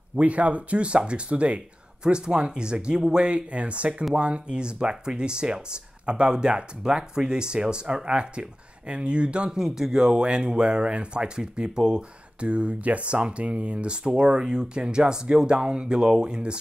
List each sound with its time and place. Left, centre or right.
0.2 s speech: right